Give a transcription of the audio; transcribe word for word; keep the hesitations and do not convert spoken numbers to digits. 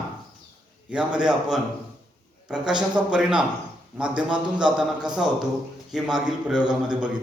यामध्ये आपण प्रकाशाचा परिणाम माध्यमातून जाताना कसा होतो हे मागील प्रयोगामध्ये बघितलं.